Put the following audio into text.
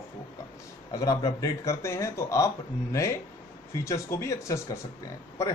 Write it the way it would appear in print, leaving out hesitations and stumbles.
का। अगर आप अपडेट करते हैं तो आप नए फीचर्स को भी एक्सेस कर सकते हैं। पर।